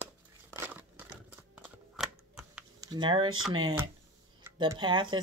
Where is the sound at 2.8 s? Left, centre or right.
Centre.